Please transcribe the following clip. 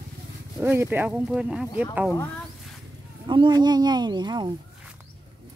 เออ อย่าไปเอาของเพิ่น เอาเก็บเอา เอาหน่วยใหญ่ๆ นี่เฮา